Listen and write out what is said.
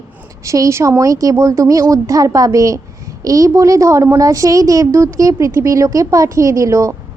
সেই সময় কেবল তুমি উদ্ধার পাবে। এই বলে ধর্মরাজ সেই দেবদূতকে পৃথিবীলোকে পাঠিয়ে দিল।